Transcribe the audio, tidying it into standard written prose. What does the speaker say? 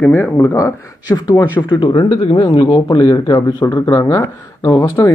உங்களுக்கு shift 1 shift 2 ரெண்டுத்துக்குமே உங்களுக்கு ஓப்பனில் இருக்குது அப்படின்னு சொல்லியிருக்கிறாங்க. நம்ம ஃபஸ்ட் நம்ம.